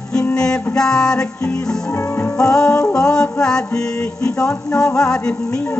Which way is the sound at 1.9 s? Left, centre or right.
Left.